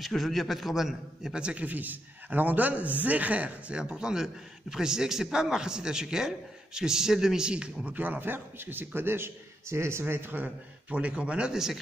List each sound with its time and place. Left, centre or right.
0.0 s a man's voice: centre
1.3 s speech: right
1.7 s speech: right
3.9 s a man's voice: centre
7.4 s speech: centre
7.8 s a man's voice: right
11.0 s speech: right
11.5 s a man's voice: centre